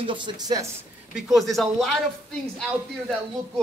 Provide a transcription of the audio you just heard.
Of success, because there's a lot of things out there that look good.